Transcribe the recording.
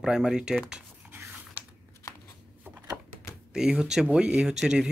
Primary TET. তো এই হচ্ছে বই, এই হচ্ছে রিভিউ।